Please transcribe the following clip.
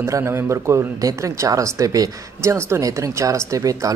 15 नवंबर को नेत्रंग चार रास्ते पे, जी दोस्तों नेत्रंग चार रास्ते पे।